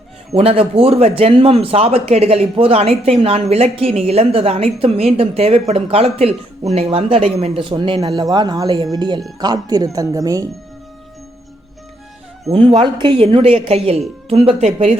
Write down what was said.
உனது பூர்வ ஜென்மம் சாபக்கேடுகள் இப்போது அனைத்தையும் நான் விலக்கி நீ இழந்தது அனைத்தும் மீண்டும் தேவைப்படும் காலத்தில் உன்னை வந்தடையும் என்று சொன்னேன் அல்லவா? நாளைய விடியல் காத்திரு தங்கமே. உன் வாழ்க்கை என்னுடைய கையில். துன்பத்தை பெரிதாக.